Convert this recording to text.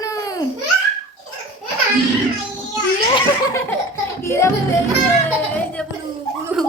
কি রে, এই যে বুনু, বুনু।